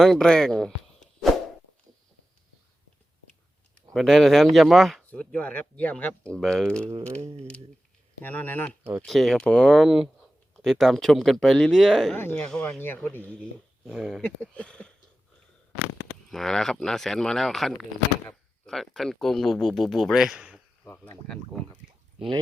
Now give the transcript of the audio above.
แรง เป็นไงนะแทนเยี่ยมปะ สุดยอดครับเยี่ยมครับ เบย แน่นอนแน่นอน โอเคครับผม ติดตามชมกันไปเรื่อย เงียเขาว่าเงียเขาดีดี ๆเออมาแล้วครับนาแสนมาแล้วขั้น ดึงแห้งครับ ขั้นโกงบูบบูบบูบบูบเลย บอกลั่นขั้นโกงครับ นี่